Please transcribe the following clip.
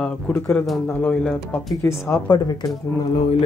கொடுக்கறதா இருந்தாலும், இல்லை பப்பிக்கு சாப்பாடு வைக்கிறதுனாலும், இல்லை.